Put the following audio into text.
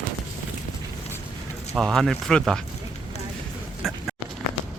아, 하늘 푸르다.